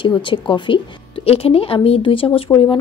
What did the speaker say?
হচ্ছে কফি। তো এখানে আমি 2 চামচ পরিমাণ।